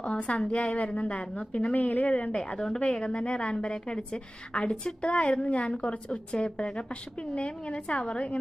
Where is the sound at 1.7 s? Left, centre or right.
Left.